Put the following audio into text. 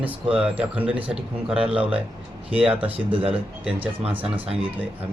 त्या खंडणीसाठी खून करायला लावला आहे हे आता सिद्ध झालं. त्यांच्याच माणसानं सांगितलं आहे. आम्ही.